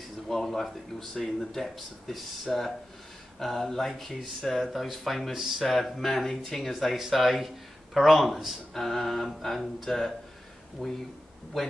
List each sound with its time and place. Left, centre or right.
0.3 s speech: centre
8.7 s speech: centre
10.8 s speech: left